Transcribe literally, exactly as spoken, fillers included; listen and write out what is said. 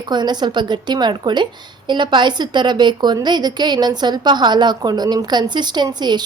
ಅಂದರೆ ಸ್ವಲ್ಪ ಗಟ್ಟಿ ಮಾಡ್ಕೊಳ್ಳಿ, ಇಲ್ಲ ಪಾಯಸದ ಥರ ಬೇಕು ಅಂದರೆ ಇದಕ್ಕೆ ಇನ್ನೊಂದು ಸ್ವಲ್ಪ ಹಾಲು ಹಾಕ್ಕೊಂಡು ನಿಮ್ಮ ಕನ್ಸಿಸ್ಟೆನ್ಸಿ ಎಷ್ಟು.